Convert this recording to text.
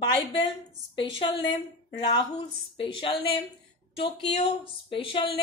Bible special name, Rahul special name, Tokyo special.